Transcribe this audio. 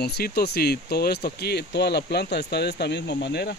Y todo esto aquí, toda la planta está de esta misma manera.